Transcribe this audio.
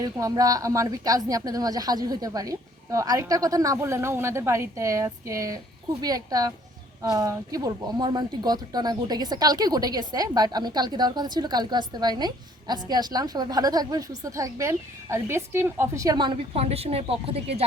এরকম আমরা মানবিক কাজ নিয়ে আপনাদের মাঝে হাজির হতে পারি। তো আরেকটা কথা না বললে না, ওনাদের বাড়িতে আজকে খুবই একটা কি বলবো মর্মান্তিক ঘটনা ঘটে গেছে, কালকে ঘটে গেছে, বাট আমি কালকে দেওয়ার কথা ছিল, কালকে আসতে পারি নাই, আজকে আসলাম। সবাই ভালো থাকবেন, সুস্থ থাকবেন। আর best team official মানবিক ফাউন্ডেশনের পক্ষ থেকে।